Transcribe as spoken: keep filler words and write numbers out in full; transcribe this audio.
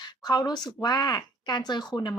เขารู้สึกว่าการเจอคุณน่ะ